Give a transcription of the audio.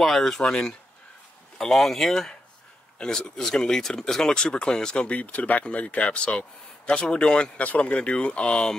Wires running along here, and it's going to lead to it's going to look super clean. It's going to be to the back of the Megacab. So that's what we're doing. That's what I'm going to do.